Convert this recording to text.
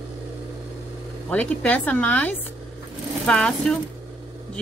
Olha que peça mais fácil.